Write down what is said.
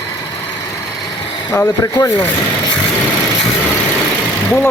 Але прикольно. Була.